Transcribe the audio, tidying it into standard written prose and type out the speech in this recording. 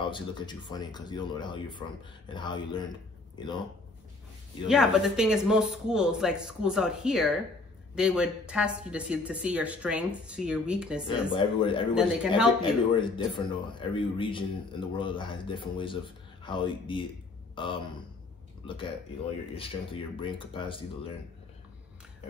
Obviously look at you funny because you don't know where the hell you're from and how you learned, you know? You Yeah, but the thing is, most schools, like schools out here, they would test you to see your strengths, see your weaknesses. Yeah, but everywhere, then they can help you. Everywhere is different though. Every region in the world has different ways of how the look at, you know, your strength or your brain capacity to learn.